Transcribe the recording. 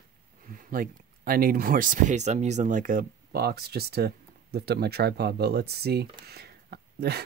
Like, I need more space. I'm using like a box just to lift up my tripod, but let's see.